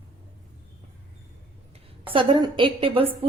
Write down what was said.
साधारण 1 टेबलस्पून.